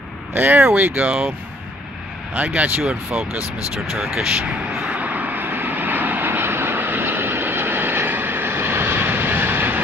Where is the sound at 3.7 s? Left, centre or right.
Centre.